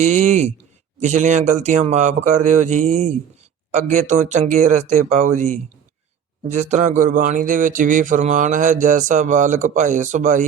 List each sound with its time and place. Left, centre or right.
0.0 s speech: right